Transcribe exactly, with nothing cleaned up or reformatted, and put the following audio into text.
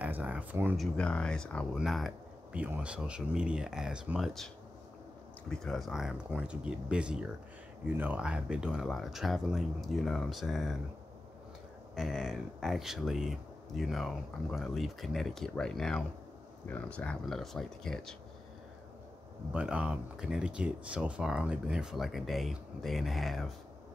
As I informed you guys, I will not be on social media as much because I am going to get busier. You know, I have been doing a lot of traveling, you know what I'm saying? And actually, you know, I'm gonna leave Connecticut right now. You know what I'm saying? I have another flight to catch. But um, Connecticut, so far, I only been here for like a day, day and a half.